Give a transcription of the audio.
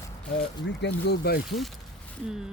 We can go by foot.